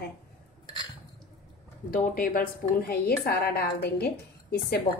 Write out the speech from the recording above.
है। 2 table spoon है ये, सारा डाल देंगे। इससे बहुत।